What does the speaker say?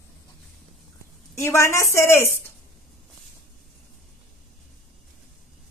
Y van a hacer esto.